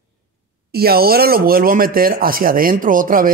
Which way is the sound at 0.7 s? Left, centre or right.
Right.